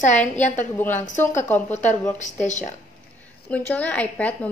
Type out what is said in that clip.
Yang terhubung langsung ke komputer workstation. Munculnya iPad.